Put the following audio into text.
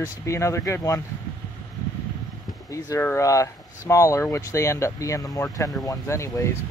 Here's to be another good one. These are smaller, which they end up being the more tender ones anyways.